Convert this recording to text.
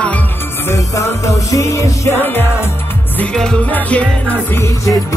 Sunt al tău și ești a mea, zică lumea ce n-ar zice.